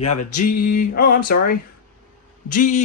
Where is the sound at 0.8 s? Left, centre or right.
Left.